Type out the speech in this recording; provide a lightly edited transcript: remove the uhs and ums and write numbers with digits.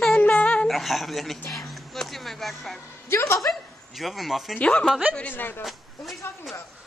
Man. I don't have any. Look in my backpack. Do you have a muffin? Do you have a muffin? You have a muffin? Put in there though. What are you talking about?